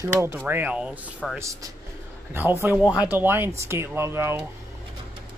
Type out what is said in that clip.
World Rails first. And hopefully it won't have the Lionsgate logo.